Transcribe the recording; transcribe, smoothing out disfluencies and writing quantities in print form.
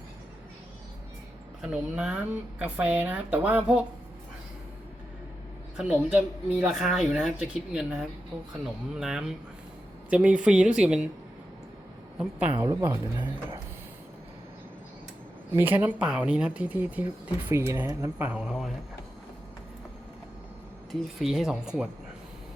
ขนมน้ำกาแฟนะครับ แต่ว่าพวก ขนมจะมีราคาอยู่นะครับ จะคิดเงินนะครับ พวกขนมน้ำ จะมีฟรีรู้สึกเป็น น้ำเปล่าหรือเปล่าเดี๋ยวนะฮะ มีแค่น้ำเปล่านี้นะครับที่ฟรีนะฮะน้ำเปล่าของเขาฮะ ที่ฟรีให้2 ขวด